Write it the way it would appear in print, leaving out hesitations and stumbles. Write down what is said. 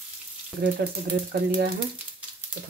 Greater से great कर लिया है। तो।